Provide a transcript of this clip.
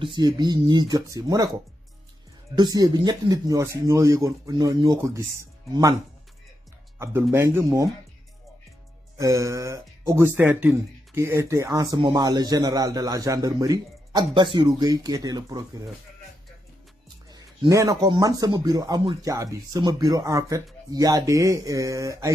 Dossier bi ñiy jot si, mu ne ko dossier bi ñetti nit ñoo si ñoo yëgoon, ñoo ko gis: man Abdoul Mbengue, moom Augustin Tine qui était en ce moment le général de la gendarmerie, ak Bassirou Gueye qui était le procureur. Nee na ko man sama bureau amul caabi, sama bureau en fait y a des ay.